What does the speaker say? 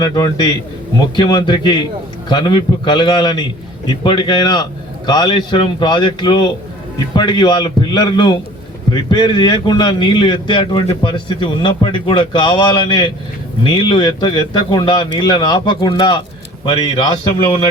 ఉన్నటువంటి ముఖ్యమంత్రికి కనువిప్పు కలగాలని ఇప్పటికైనా కాళేశ్వరం ప్రాజెక్టులో ఇప్పటికీ వాళ్ళ పిల్లర్ను రిపేర్ చేయకుండా నీళ్లు ఎత్తేటువంటి పరిస్థితి ఉన్నప్పటికీ కూడా కావాలనే నీళ్లు ఎత్తకుండా నీళ్లను ఆపకుండా మరి రాష్ట్రంలో ఉన్న.